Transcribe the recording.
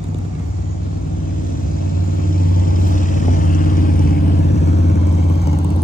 (no speech)